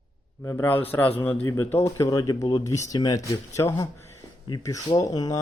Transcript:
Ми брали сразу на дві битовки, вроді було 200 метрів цього. І пішло у нас.